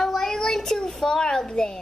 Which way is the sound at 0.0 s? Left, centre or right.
Centre.